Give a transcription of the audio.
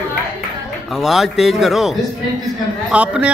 आवाज तेज करो। This cake is gonna अपने।